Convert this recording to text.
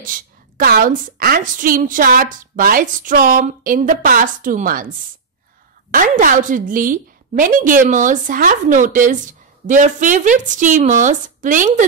Counts and stream charts by storm in the past 2 months. Undoubtedly, many gamers have noticed their favorite streamers playing the